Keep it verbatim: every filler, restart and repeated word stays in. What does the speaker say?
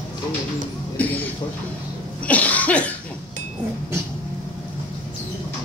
Okay, any, any other questions?